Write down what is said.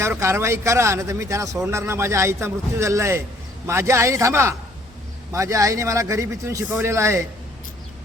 त्यावर कारवाई करा, नाही तर मी त्यांना सोडणार ना. माझ्या आईचा मृत्यू झालेला आहे. माझ्या आईने, थांबा, माझ्या आईने मला गरिबीतून शिकवलेलं आहे.